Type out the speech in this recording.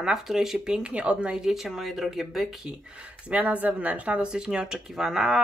W której się pięknie odnajdziecie, moje drogie byki. Zmiana zewnętrzna, dosyć nieoczekiwana.